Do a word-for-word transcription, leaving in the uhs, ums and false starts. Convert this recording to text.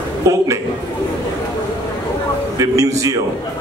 Opening the museum.